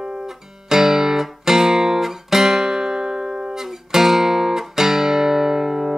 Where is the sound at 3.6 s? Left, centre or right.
Centre.